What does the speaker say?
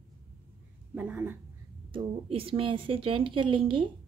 बनाना। तो इसमें ऐसे जॉइंट कर लेंगे।